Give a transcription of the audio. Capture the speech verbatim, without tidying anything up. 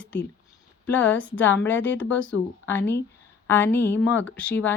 दिसतील. प्लस जांभळ्या देत बसू आणि आणि मग शिवा.